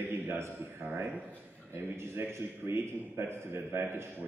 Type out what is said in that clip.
Lagging us behind and which is actually creating competitive advantage for